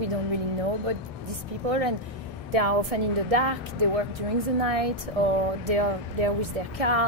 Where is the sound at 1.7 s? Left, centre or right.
Right.